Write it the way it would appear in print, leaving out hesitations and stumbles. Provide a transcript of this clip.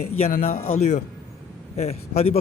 Yanına alıyor. Hadi.